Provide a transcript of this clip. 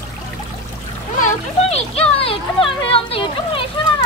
엄마, 이쪽 손이 있긴 하네. 이쪽 손이 별로 없는데 이쪽 손이 심하다.